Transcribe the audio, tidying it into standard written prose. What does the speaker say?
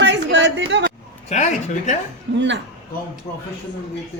বার্থডেটা। চাই ছবিটা? না। কম প্রফেশনাল ওয়েতে।